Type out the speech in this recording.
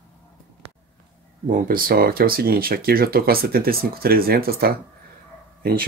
Bom, pessoal, aqui é o seguinte, aqui eu já tô com a 75300, tá? A gente